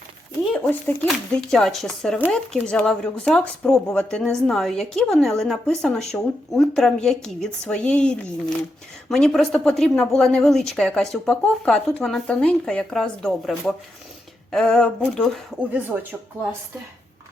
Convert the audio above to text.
І ось такі дитячі серветки взяла в рюкзак спробувати. Не знаю, які вони, але написано, що ультрам'які від своєї лінії. Мені просто потрібна була невеличка якась упаковка, а тут вона тоненька, якраз добре, бо буду у візочок класти.